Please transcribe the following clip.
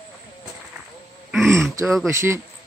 저것이.